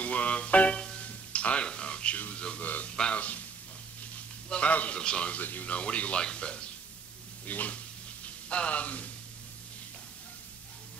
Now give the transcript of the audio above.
I don't know, choose of the thousands of songs that you know, what do you like best? Do you want?